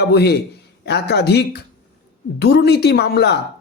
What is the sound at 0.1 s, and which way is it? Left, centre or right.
Speech, left.